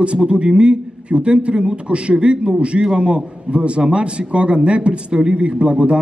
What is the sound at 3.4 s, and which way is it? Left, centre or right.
A man's voice, right.